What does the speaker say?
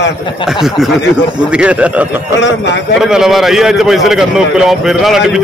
ഇവിടെ നിലവാരം ഈ ആഴ്ച പൈസയിൽ കന്ന് വെക്കൂല. പെരുന്നാൾ അടുപ്പിച്ച്.